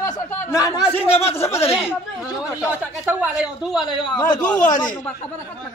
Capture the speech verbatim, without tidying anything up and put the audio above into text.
نه نه، څنګه ما ته څه پته لګي؟ یو ټکه ته واله، یو دوه واله، یو ما دوه والے. خبره.